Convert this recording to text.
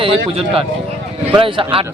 এই পর্যন্ত আর কি প্রায় 8।